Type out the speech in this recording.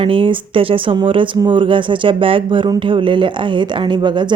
आणि त्याच्या समोरच मुरघासाच्या बॅग भरून ठेवलेल्या आहेत. आणि बघा.